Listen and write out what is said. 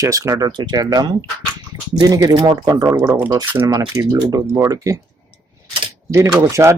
చేసుకునేటట్టు చేద్దాము. దీనికి remote control కూడా ఒకటి వస్తుంది మనకి బ్లూటూత్ బోర్డుకి. దీనికి ఒక.